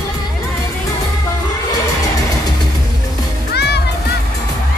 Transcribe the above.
I'm having goosebumps. Oh my God!